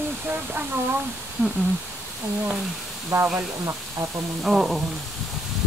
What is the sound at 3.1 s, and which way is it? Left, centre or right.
Speech, right.